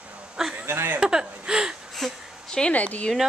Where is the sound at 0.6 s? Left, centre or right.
Right.